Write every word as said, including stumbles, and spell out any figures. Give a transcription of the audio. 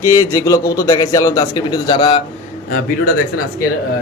যেগুলো কবুতর দেখাইছি আল্লাহ আজকের ভিডিওতে যারা ভিডিওটা দেখছেন আজকের।